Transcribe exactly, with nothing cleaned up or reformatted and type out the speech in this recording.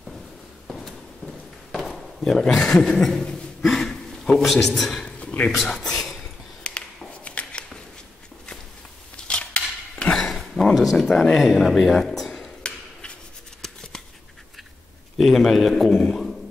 Vieläkään hupsista lipsahti. No on se sentään ehjänä vielä, että ihme ja kumma.